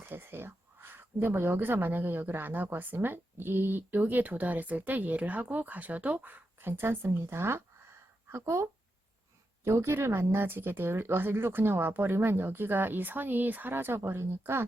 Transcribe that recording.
되세요. 근데 뭐 여기서 만약에 여기를 안 하고 왔으면 여기에 도달했을 때 얘를 하고 가셔도 괜찮습니다. 하고 여기를 만나지게 돼요. 와서 일로 그냥 와버리면 여기가 이 선이 사라져 버리니까.